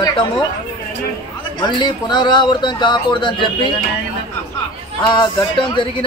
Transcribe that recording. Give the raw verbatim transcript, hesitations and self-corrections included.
ఘట్టము మళ్ళీ పునరావృతం కాకూడదని చెప్పి ఆ ఘట్టం జరిగిన.